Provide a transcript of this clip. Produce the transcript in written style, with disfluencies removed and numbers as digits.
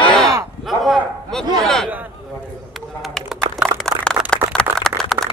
Labuan. Mengkilat. Luar biasa. Tepuk tangan.